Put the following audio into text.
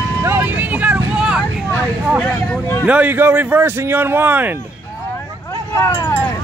No, you mean you gotta walk? No, you go reverse and you unwind.